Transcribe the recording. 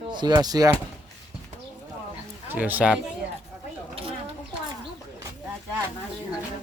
เสื้อสาด จ้ามาเลย